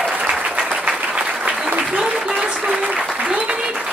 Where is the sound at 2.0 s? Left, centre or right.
Centre.